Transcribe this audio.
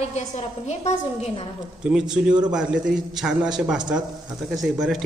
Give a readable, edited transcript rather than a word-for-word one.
गॅसवर आपण हे भाजून घेणार आहोत. तुम्ही चुलीवर भाजले तरी छान असे भाजतात. आता कसं आहे, बऱ्याच.